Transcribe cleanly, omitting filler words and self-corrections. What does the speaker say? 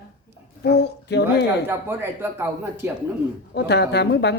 ปูเที่ยวนี้ เจ้าปลดไอ้ตัวเก่ามาเทียบนำ โอ้ ถ้ามือบัง